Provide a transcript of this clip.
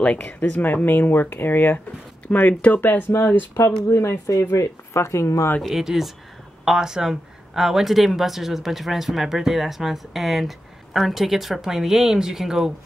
Like, this is my main work area. My dope ass mug is probably my favorite fucking mug. It is awesome. I went to Dave & Buster's with a bunch of friends for my birthday last month and earned tickets for playing the games. You can go